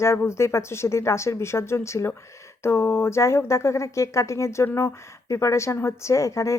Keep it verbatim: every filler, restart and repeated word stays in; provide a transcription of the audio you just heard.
বুঝতেই পারছো সেদিন রাসের বিসর্জন ছিল। তো যাই হোক, দেখো এখানে কেক কাটিংয়ের জন্য প্রিপারেশান হচ্ছে এখানে।